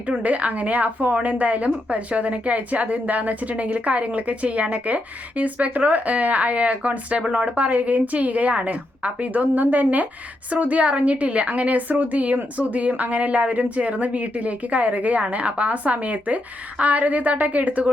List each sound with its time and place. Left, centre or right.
0.2 s a woman's voice: right